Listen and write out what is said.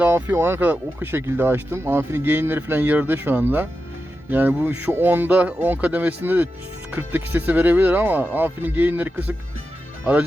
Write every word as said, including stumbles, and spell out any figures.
Amfi ona kadar o şekilde açtım. Amfinin gainleri falan yarıda şu anda. Yani bu şu onda on kademesinde de kırktaki sesi verebilir ama amfinin gainleri kısık. Aracın.